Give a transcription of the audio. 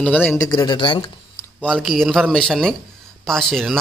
ఉంది కదా, integrated rank, వాళ్ళకి ఇన్ఫర్మేషన్ని పాస్ చేయండి.